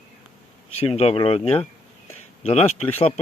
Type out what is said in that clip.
Всім доброго дня. До нас прийшла.